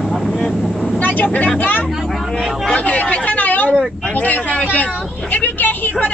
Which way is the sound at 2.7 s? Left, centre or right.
Left.